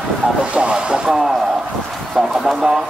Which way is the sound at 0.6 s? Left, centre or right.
Right.